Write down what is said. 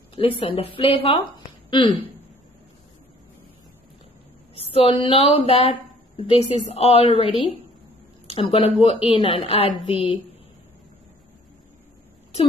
Listen, the flavor. So now that this is all ready, I'm gonna go in and add the